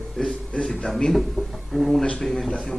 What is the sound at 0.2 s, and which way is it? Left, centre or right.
Speech, centre.